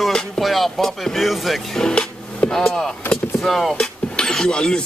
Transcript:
Is we play our bumping music. So You are listening.